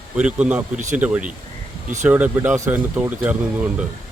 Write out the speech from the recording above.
ഒരുക്കുന്ന കുരിശിന്റെ വഴി ഈശോയുടെ പീഡാസഹനത്തോട് ചേർന്ന് നിന്നുകൊണ്ട്.